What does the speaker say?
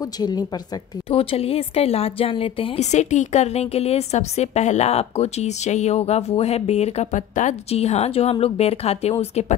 झेलनी पड़ सकती है। तो चलिए इसका इलाज जान लेते हैं। इसे ठीक करने के लिए सबसे पहला आपको चीज़ चाहिए होगा वो है बेर का पत्ता। जी हाँ, जो हम लोग बेर खाते हैं उसके पत्ते।